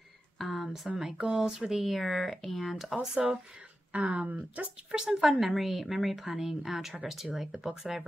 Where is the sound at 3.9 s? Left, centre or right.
Right.